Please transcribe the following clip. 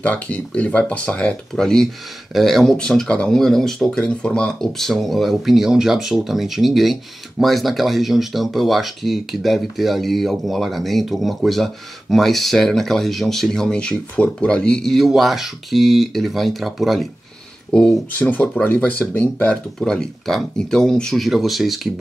Que ele vai passar reto por ali. É uma opção de cada um, eu não estou querendo formar opinião de absolutamente ninguém, mas naquela região de Tampa eu acho que deve ter ali algum alagamento, alguma coisa mais séria naquela região, se ele realmente for por ali, e eu acho que ele vai entrar por ali. Ou se não for por ali, vai ser bem perto por ali, tá? Então sugiro a vocês que